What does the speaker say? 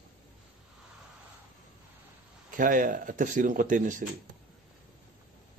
Ke aya a tafsirin xote ni siri.